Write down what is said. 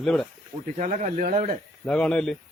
ഇവിടെ പൊട്ടിച്ചാല കല്ലുകളെവിടെ? ഇതാ കാണല്ലേ.